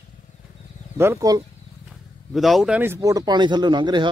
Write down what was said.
بالکل ود آؤٹ اینی سپورٹ پانی تھلے لنگھ رہیا۔